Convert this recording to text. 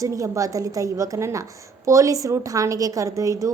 ಎಂಬ ದಲಿತ ಯುವಕನನ್ನ ಪೊಲೀಸರು ಠಾಣೆಗೆ ಕರೆದೊಯ್ದು.